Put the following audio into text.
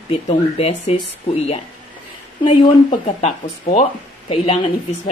7 beses po iyan. Ngayon, pagkatapos po, kailangan i-visualize.